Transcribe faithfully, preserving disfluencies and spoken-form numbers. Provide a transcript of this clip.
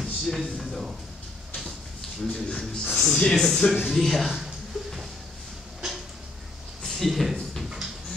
C S 是什么？不是 C S。 C S。 C S。